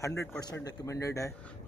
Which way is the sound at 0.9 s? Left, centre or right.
Left.